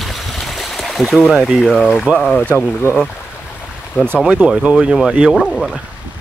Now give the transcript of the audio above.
Cái chú này thì vợ chồng cỡ gần 60 tuổi thôi nhưng mà yếu lắm các bạn ạ.